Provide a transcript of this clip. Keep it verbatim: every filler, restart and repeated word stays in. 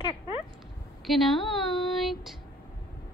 Good night.